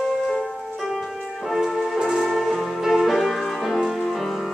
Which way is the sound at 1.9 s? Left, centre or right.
Centre.